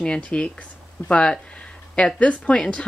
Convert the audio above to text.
Antiques, but at this point in